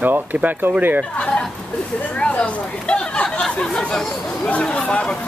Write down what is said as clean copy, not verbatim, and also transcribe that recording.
Oh, get back over there.